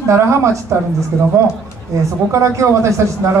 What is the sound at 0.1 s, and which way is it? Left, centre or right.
Speech, right.